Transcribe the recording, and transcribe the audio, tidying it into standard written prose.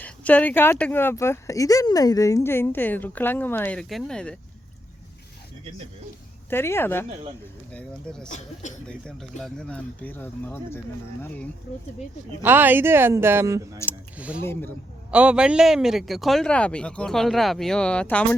சரி, காட்டுங்க. அப்ப இது என்ன? இது இங்க இங்க கிழங்குமா இருக்கு. என்ன இது? தெரியாதா? இது வந்து இந்த இது கிழங்கு. நான் பேர் அது மறந்துட்டேன் என்னதுனால். இது அந்த வெள்ளையம். ஓ, வெள்ளையம் இருக்கு. கொல்ராபி, கொல்ராபி. ஓ, தமிழ்.